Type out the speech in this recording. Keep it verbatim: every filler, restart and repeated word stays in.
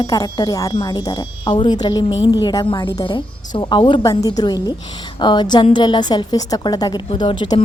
Character ಯಾರು ಮಾಡಿದ್ದಾರೆ, ಅವರು ಇದರಲ್ಲಿ ಮೇಯ್ನ್ ಲೀಡಾಗಿ ಮಾಡಿದ್ದಾರೆ. ಸೊ ಅವ್ರು ಬಂದಿದ್ದರು ಇಲ್ಲಿ. ಜನರೆಲ್ಲ ಸೆಲ್ಫೀಸ್ ತಗೊಳ್ಳೋದಾಗಿರ್ಬೋದು, ಅವ್ರ ಜೊತೆ.